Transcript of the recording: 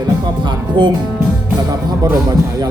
แล้วก็ผ่านพุ่มนะครับพระบรมฉายา